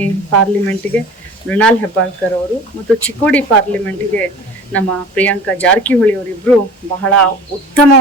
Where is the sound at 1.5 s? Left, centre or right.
Centre.